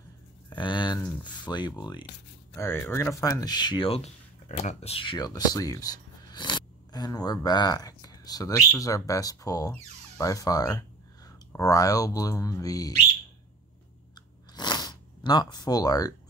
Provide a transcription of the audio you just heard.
And Flabelly. Alright, we're gonna find the shield. Or not the shield, the sleeves. And we're back. So this is our best pull by far. Rillaboom V. Not full art.